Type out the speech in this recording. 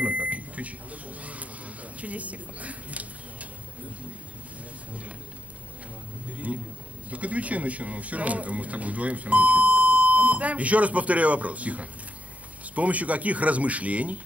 Так, отвечай. Через секунду. Не, так отвечай, ну что, ну все равно, это мы с тобой вдвоем все равно ничего. Еще раз повторяю вопрос. Тихо. С помощью каких размышлений?